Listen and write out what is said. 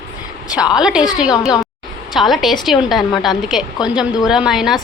చాలా టేస్టీ ఉంటాయి అన్నమాట. అందుకే కొంచెం దూరం అయినా.